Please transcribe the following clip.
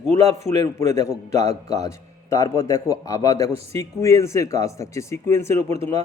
গোলাপ ফুলের উপরে দেখো কাজ। তারপর দেখো আবার দেখো সিকুয়েন্সের কাজ থাকছে, সিকুয়েন্সের উপর তোমরা।